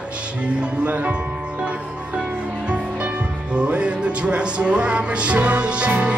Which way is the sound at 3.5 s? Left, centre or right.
Right.